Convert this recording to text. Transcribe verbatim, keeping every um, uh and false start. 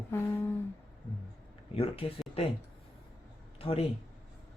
음. 음, 이렇게 했을 때 털이.